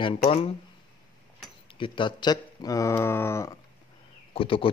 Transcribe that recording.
Handphone, kita cek kutu-kutu.